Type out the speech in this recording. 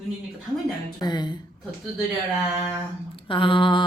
분이니까 당연히 알죠. 네. 더 두드려라. 아.